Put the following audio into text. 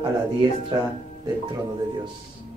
a la diestra del trono de Dios.